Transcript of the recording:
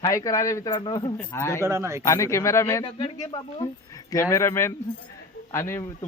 हाय करा रे मित्रांनो. आणि कॅमेरामॅन, कॅमेरामॅन आणि.